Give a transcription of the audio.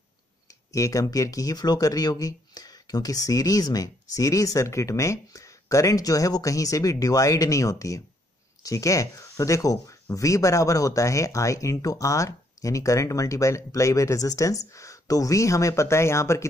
1 ampere की ही flow कर रही होगी, क्योंकि सीरीज सर्किट में करंट जो है वो कहीं से भी डिवाइड नहीं होती है। ठीक है, तो देखो V बराबर होता है I into R, यानी current multiply by resistance. तो V हमें पता है यहाँ पर।